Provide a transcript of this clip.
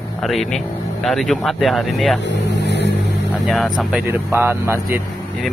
Hari ini hari Jumat ya, hari ini ya. Hanya sampai di depan masjid. Ini.